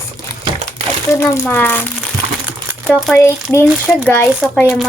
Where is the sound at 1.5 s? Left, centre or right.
Left.